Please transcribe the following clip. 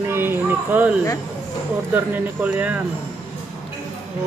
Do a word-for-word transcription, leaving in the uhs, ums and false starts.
Ni Nicole. Order ni Nicole yan.